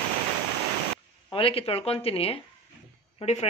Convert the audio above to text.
ಅವಲಕ್ಕಿ ತೊಳ್ಕೊತೀನಿ ನೋಡಿ ಫ್ರೆಂಡ್ಸ್.